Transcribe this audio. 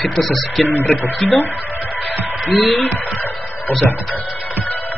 Objetos así que han recogido. Y, o sea,